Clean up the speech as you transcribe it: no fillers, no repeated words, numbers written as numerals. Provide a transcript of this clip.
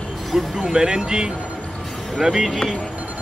Guddu Menon ji, Ravi ji.